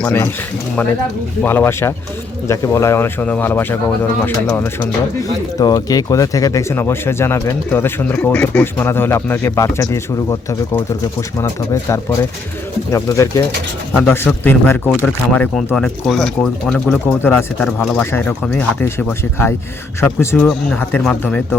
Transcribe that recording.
মানে মানে ভালোবাসা যাকে বলা হয়, অনেক সুন্দর ভালোবাসা কবুতর, মাশাআল্লাহ অনেক সুন্দর। তো কে কোথা থেকে দেখছেন অবশ্যই জানাবেন। তো অত সুন্দর কবুতর পোষ মানাতে হলে আপনাকে বাচ্চা দিয়ে শুরু করতে হবে, কবুতরকে পোষ মানাতে হবে, তারপরে আপনাদেরকে। আর দর্শক, তিন ভাইয়ের কবুতর খামারে কিন্তু অনেকগুলো কবুতর আছে, তার ভালোবাসা এরকমই, হাতে এসে বসে খায়, সব কিছু হাতের মাধ্যমে। তো।